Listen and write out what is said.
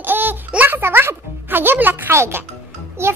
إيه؟ لحظة واحدة هجيب لك حاجة. يا.